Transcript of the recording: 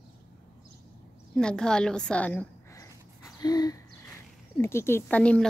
Naghalo sa ano. Nakikitanim lang.